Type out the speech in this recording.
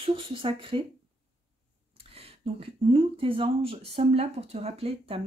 Source sacrée. Donc, nous, tes anges, sommes là pour te rappeler ta